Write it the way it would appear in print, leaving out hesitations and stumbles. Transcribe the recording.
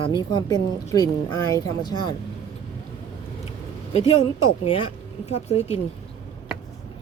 มีความเป็นกลิ่นอายธรรมชาติ ไปเที่ยวน้ำตกเงี้ย ชอบซื้อกิน